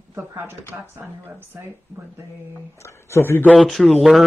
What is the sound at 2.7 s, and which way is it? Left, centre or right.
Speech, left.